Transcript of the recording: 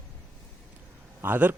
அதற்கு.